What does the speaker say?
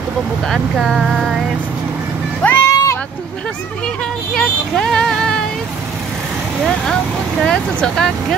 Pembukaan guys. Waktu peresmiannya guys. Ya ampun guys, sejak kaget.